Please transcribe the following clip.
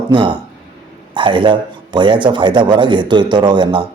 ना. आईला वयाचा फायदा बरा घेतो येतो राव यांना.